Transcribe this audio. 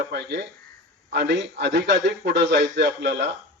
पाहिजे आणि अधिकाधिक पुढे जायचंय आपल्याला.